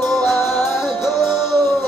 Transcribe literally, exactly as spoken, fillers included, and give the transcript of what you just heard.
I go.